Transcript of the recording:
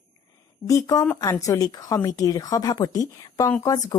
ডিকম আঞ্চলিক সমিতিৰ সভাপতি পংকজ।